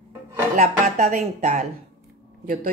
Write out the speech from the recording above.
La pasta dental. Yo estoy